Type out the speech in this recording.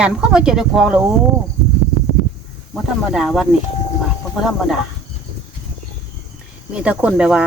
นเขามาเจอเจ้าของแล้วโอ้ บ่ธรรมดาวัดนี่ว่าบ่ธรรมดา มีแต่คนแบบว่า